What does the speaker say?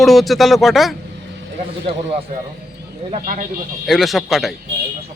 গরু হচ্ছে তাহলে কটা? এখানে দুটা গরু আছে আরো, এগুলা কাটাই দিবে সব। এগুলো সব কাটাই। হ্যাঁ, এগুলো সব।